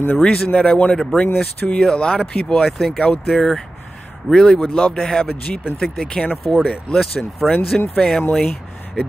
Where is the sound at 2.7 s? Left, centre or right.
Centre.